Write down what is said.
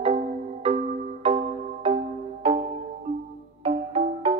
(no speech)